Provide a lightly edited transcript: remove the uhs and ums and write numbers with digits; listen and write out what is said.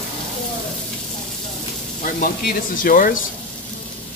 All right, Monkey, this is yours.